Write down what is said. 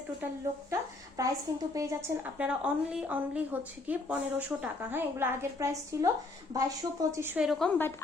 Total লুকটা। Price কিন্তু পেয়ে যাচ্ছেন আপনারা অনলি অনলি হচ্ছে গিয়ে 1500 টাকা। হ্যাঁ, এগুলো আগের প্রাইস ছিল 2200 2500 এরকম, বাট।